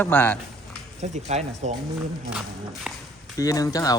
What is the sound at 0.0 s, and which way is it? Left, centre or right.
Speech, centre.